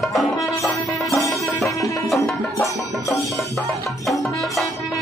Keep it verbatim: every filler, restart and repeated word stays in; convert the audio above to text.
(no speech)